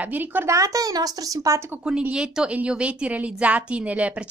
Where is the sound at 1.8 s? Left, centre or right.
Centre.